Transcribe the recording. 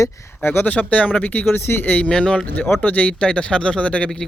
গত সপ্তাহে আমরা বিক্রি করেছি এই ম্যানুয়াল যে অটো যে ইটটা, এটা 10,500 টাকা বিক্রি।